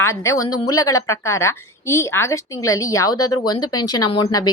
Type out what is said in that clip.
ಆದರೆ ಒಂದು ಮೂಲಗಳ ಪ್ರಕಾರ ಈ ಆಗಸ್ಟ್ ತಿಂಗಳಲ್ಲಿ ಯಾವುದಾದ್ರೂ ಒಂದು ಪೆನ್ಷನ್ ಅಮೌಂಟ್ನ.